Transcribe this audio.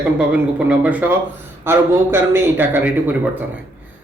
এখন পাবেন গোপন নাম্বার সহ আরও বহু কারণে এই টাকার রেটে পরিবর্তন হয়।